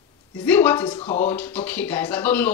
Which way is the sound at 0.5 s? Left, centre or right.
Centre.